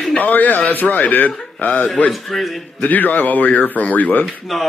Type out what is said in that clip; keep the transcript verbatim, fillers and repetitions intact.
Oh yeah, that's right, dude. Uh, wait, That's crazy. Did you drive all the way here from where you live? No.